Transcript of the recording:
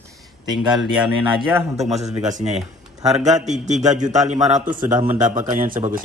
Tinggal dianuin aja untuk masuk spesifikasinya ya. Harga 3.500.000 sudah mendapatkan yang sebagus.